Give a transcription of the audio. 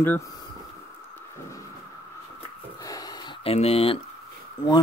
And then one